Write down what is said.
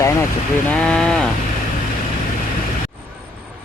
Saib no tsoom phooj ywg na.